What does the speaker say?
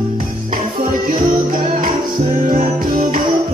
And for you, girl, I swear I do the.